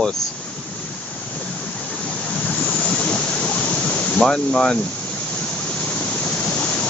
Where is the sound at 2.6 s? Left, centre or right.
Centre.